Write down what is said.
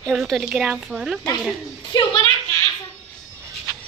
Eu não tô gravando, tô gravando. Filmando a casa.